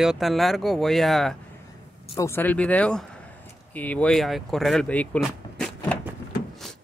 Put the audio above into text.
Video tan largo, voy a pausar el video y voy a correr el vehículo.